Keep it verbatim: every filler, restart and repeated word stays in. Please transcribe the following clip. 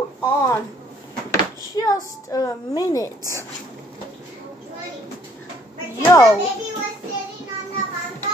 On just a minute. Yo.